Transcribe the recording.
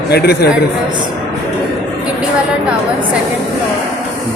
Address. Address. Kindiwala Tower, second floor.